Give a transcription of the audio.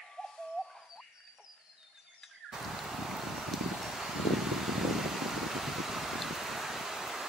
(no speech)